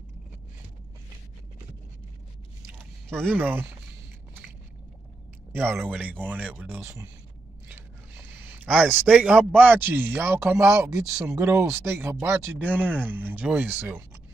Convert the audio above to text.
So, you know, y'all know where they going at with this one. All right, steak hibachi. Y'all come out, get you some good old steak hibachi dinner and enjoy yourself.